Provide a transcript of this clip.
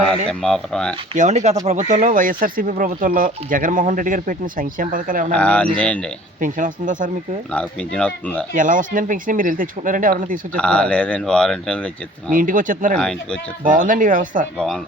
తిమ్మాపురమే. ఏమండి, గత ప్రభుత్వంలో వైఎస్ఆర్సీపీ ప్రభుత్వంలో జగన్మోహన్ రెడ్డి గారు పెట్టిన సంక్షేమ పథకాలు ఏమన్నా అందేయండి. పెన్షన్ వస్తుందా సార్ మీకు? నాకు పింఛన్ వస్తుందా? ఎలా వస్తుందండి పెన్షన్? మీరు వెళ్ళి తెచ్చుకుంటున్నారండి, ఎవరైనా తీసుకొచ్చేస్తున్నారా? లేదండి, వారంటీలు తెచ్చిస్తున్నారు. మీ ఇంటికి వచ్చేస్తున్నారండి? ఇంటికి వచ్చేస్తున్నారు. బాగుందండి ఈ వ్యవస్థ? బాగుంది.